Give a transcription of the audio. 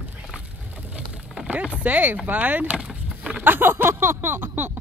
Good save, bud.